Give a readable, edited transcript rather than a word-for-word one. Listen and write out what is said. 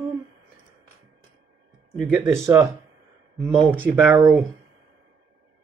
You get this multi-barrel.